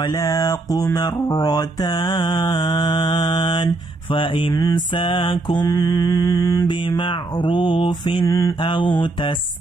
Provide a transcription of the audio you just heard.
مرتان فإمساك بمعروف أو.